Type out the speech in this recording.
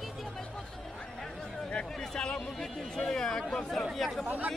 এক পিস চালা মুরগি 300 টাকা, এক বস্তা।